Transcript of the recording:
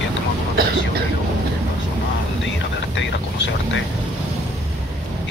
He tomado una decisión yo personal de ir a verte, ir a conocerte.